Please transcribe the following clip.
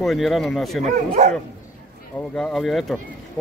Pokojni rano nas je napustio, ali eto.